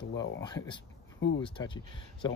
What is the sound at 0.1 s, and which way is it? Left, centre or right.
Speech, left.